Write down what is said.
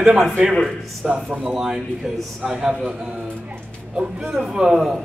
And then my favorite stuff from the line, because I have a bit of a